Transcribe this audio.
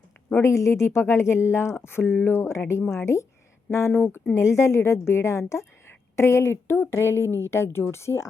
ನೋಡಿ, ಇಲ್ಲಿ ದೀಪಗಳಿಗೆಲ್ಲ full ready ಮಾಡಿ ನಾನು ನೆಲದಲ್ಲಿಡೋದು ಬೇಡ ಅಂತ ಟ್ರೇಲಿಟ್ಟು ಟ್ರೇಲಿ ನೀಟಾಗಿ ಜೋಡಿಸಿ.